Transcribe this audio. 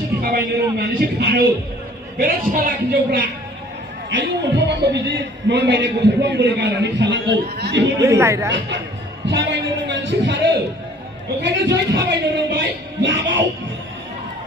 थाबायनो रोंनानैसो खारो। बिराद सालाक हिनजावफ्रा। आयु अन्थाव बाथाव बिदि मानबायनाय गथ'खौ आं बोरै गारनानै खारनांगौ बिदि होनो। बै लाइटआ। थाबायनो रोंनानैसो खारो। ओंखायनो जै थाबायनो रोंबाय लाबाव।